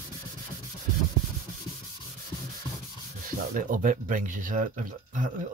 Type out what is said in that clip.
Just that little bit brings us out of that little.